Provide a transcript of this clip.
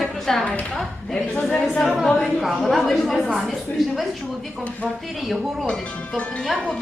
Так. Дивіться, зареєстрована донька, вона вийшла заміж і живе з чоловіком в квартирі його родичів. Тобто ніякого